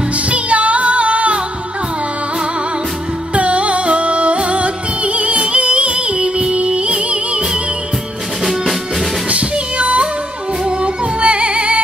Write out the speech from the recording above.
相当到底面，相。